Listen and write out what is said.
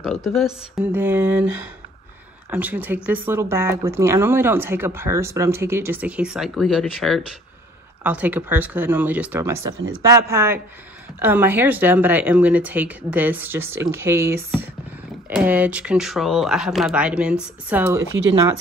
Both of us. And then I'm just gonna take this little bag with me. I normally don't take a purse, but I'm taking it just in case like we go to church. I'll take a purse because I normally just throw my stuff in his backpack. My hair's done, but I am gonna take this just in case. Edge control. I have my vitamins. So if you did not